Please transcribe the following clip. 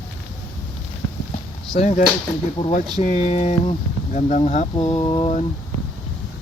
So yun guys, thank you for watching. Gandang hapon.